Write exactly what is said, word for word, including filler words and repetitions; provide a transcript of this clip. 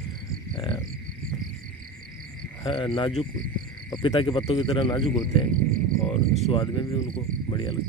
नाजुक, पपीता के पत्तों की तरह नाजुक होते हैं और स्वाद में भी उनको बढ़िया लगता है।